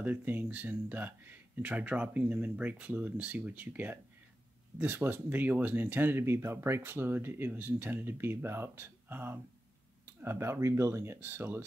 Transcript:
Other things and try dropping them in brake fluid and see what you get. This video wasn't intended to be about brake fluid. It was intended to be about rebuilding it. So let's